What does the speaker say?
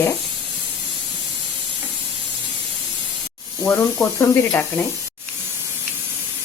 वरून कोथिंबीर टाकणे.